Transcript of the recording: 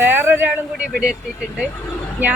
വേറൊരാളും കൂടി ഇവിടെ എത്തിയിട്ടുണ്ട്. ഞാൻ.